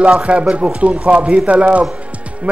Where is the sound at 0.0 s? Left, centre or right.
Right.